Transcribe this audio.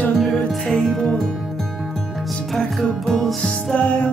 Under a table, it's impeccable style.